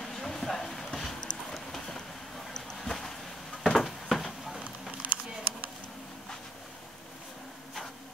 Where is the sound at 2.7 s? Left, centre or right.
Centre.